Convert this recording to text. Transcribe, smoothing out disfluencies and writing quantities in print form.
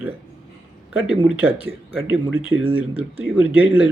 கட்டி முடிச்சாச்சு. கட்டி முடித்து இது இருந்துட்டு இவர் ஜெயிலில்.